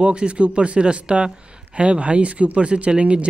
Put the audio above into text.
Box, इसके ऊपर से रास्ता है भाई, इसके ऊपर से चलेंगे।